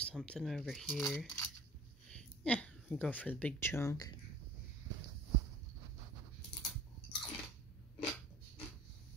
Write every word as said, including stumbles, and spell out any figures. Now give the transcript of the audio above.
Something over here. Yeah, we'll go for the big chunk.